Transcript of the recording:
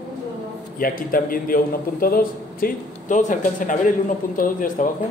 Y aquí también dio 1.2, ¿sí? ¿Todos alcanzan a ver el 1.2 de hasta abajo?